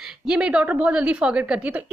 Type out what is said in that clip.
ये मेरी डॉटर बहुत जल्दी फॉरगेट करती है, तो।